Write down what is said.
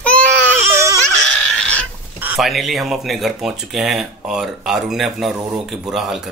Finally हम अपने घर पहुंच चुके हैं और आरू ने अपना रो रो के बुरा हाल कर।